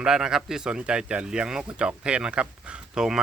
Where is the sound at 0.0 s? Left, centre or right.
Centre.